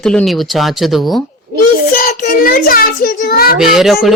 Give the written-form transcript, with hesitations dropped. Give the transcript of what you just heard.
నీవు చాచుదువు. నీ చేతులు చాచుదువు. వేరొకడు.